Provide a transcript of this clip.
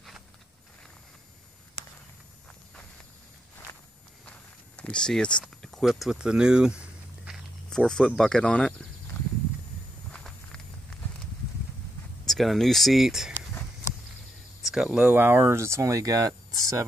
You see it's equipped with the new 4-foot bucket on it. It's got a new seat. It's got low hours. It's only got 7.